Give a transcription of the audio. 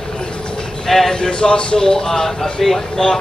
And there's also a big mock.